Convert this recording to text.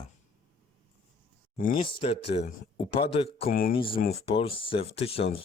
Niestety, upadek komunizmu w Polsce w